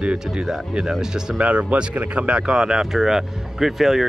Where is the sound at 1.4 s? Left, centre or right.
Right.